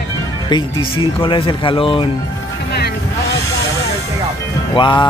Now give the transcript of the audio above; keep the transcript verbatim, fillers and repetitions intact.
veinticinco dólares el jalón. Wow.